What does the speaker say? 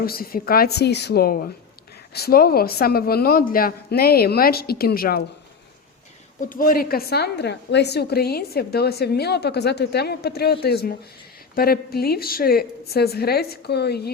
Русифікації слова. Слово, саме воно для неї меч і кинджал. У творі «Касандра» Лесі Українці вдалося вміло показати тему патріотизму, переплівши це з грецької.